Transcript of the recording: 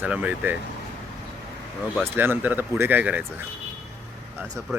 मिळते. मग बसल्यानंतर आता पुढे काय करायचं असा.